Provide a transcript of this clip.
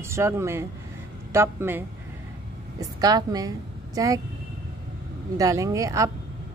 Shrug में, top में, scarf में चाहे डालेंगे आप।